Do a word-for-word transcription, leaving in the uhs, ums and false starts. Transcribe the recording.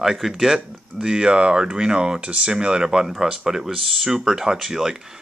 I could get the uh, Arduino to simulate a button press, but it was super touchy. Like,